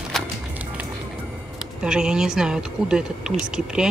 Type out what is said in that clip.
Даже я не знаю, откуда этот тульский пряник.